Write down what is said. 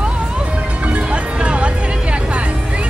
Let's go. Let's hit a jackpot. Green.